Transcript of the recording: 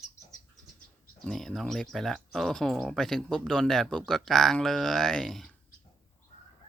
นี่น้องเล็กไปละ โอ้โห ไปถึงปุ๊บโดนแดดปุ๊บก็กลางเลย